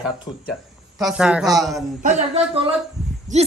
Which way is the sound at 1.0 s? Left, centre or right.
Centre.